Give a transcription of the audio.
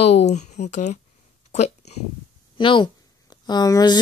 Oh, okay. Quit. No. Resume.